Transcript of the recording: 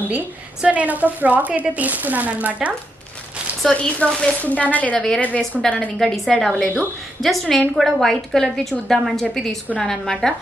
ఉంది. సో నేను ఒక ఫ్రాక్ అయితే తీసుకున్నాను అనమాట. సో ఈ ఫ్రాక్ వేసుకుంటానా లేదా వేరేది వేసుకుంటానా అనేది ఇంకా డిసైడ్ అవ్వలేదు. జస్ట్ నేను కూడా వైట్ కలర్ది చూద్దామని చెప్పి తీసుకున్నాను అనమాట.